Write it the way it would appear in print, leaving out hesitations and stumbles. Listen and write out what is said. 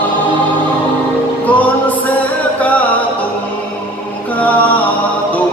Con sẽ ca tụng, ca tụng.